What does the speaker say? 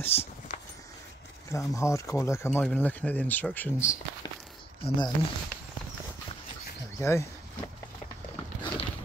Look at that, I'm hardcore, look, I'm not even looking at the instructions. And then, there we go.